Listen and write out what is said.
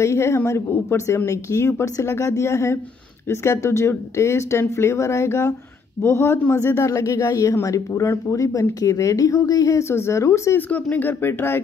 गई है हमारी। ऊपर से हमने घी ऊपर से लगा दिया है। इसका तो जो test and flavour आएगा बहुत मज़ेदार लगेगा। ये हमारी पूरन पूरी बनके रेडी हो गई है। सो ज़रूर से इसको अपने घर पे ट्राई।